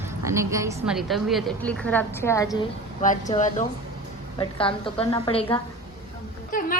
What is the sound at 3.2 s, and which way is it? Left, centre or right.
A woman's voice, left.